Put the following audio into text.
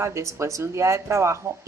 Después de un día de trabajo.